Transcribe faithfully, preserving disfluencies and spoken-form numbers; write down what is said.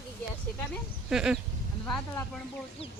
ગયા છે કા બેન? હમ. અને વાદળા પણ બહુ થઈ.